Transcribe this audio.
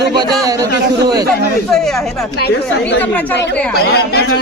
जाहिराती सुरू आहेत. आहे ना. प्रचार होतोय.